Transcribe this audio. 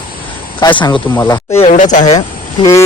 काय सांगू तुम्हाला, ते एवढंच आहे की.